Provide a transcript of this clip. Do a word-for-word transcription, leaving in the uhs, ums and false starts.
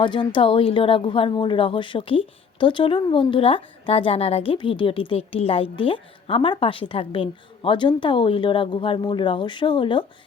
অজন্তা ও ইলোরা গুহার মূল রহস্য কী? তো চলুন বন্ধুরা, তা জানার আগে ভিডিওটিতে একটি লাইক দিয়ে আমার পাশে থাকবেন। অজন্তা ও ইলোরা গুহার মূল রহস্য হলো।